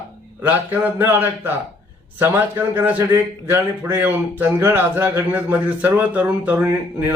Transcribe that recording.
राजकारणात न अडकता समाजकारण करण्यासाठी एक दिलाने पुढे येऊन चंदगड, आजरा, गडहिंग्लजमधील सर्व तरुण तरुणींना.